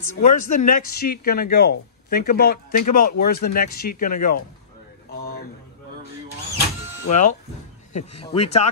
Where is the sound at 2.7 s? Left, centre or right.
Left.